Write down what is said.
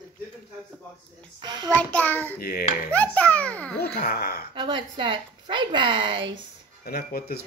Water. Yes. Water. Water. What's that? Fried rice. Anak, what does